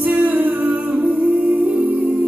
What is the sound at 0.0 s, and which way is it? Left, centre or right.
Humming, right.